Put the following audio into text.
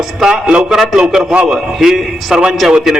रस्ता लवकरात लवकर व्हावं ही सर्वांच्या वतीने.